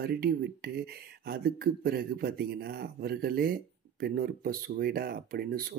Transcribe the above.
வருடி விட்டு அதுக்கு பிறகு பார்த்திங்கன்னா அவர்களே பெண்ணுறுப்பை சுவைடா அப்படின்னு.